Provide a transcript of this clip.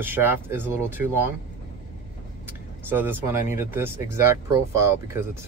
The shaft is a little too long. So this one I needed this exact profile because it's